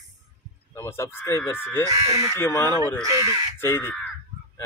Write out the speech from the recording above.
நம்ம சப்ஸ்கிரைபர்ஸுக்கு முக்கியமான ஒரு செய்தி.